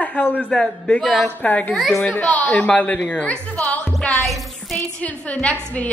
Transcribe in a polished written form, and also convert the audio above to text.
Hell is that big ass package doing in my living room? First of all, guys, stay tuned for the next video.